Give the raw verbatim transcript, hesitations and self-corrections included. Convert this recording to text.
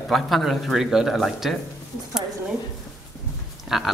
Black Panther looks really good. I liked it. Surprisingly. I, I